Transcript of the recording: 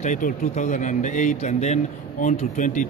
Title 2008 and then on to 20.